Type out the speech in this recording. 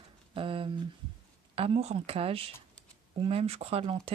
Amour en cage, ou même je crois Lanterne.